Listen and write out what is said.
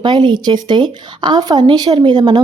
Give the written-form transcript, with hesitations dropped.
ఇచ్చేస్తే ఆ ఫర్నిచర్ మీద మనం